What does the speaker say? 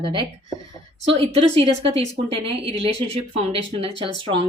Deck. So ఇద్దరు సీరియస్గా తీసుకుంటేనే ఈ రిలేషన్షిప్ ఫౌండేషన్ అనేది చాలా స్ట్రాంగ్.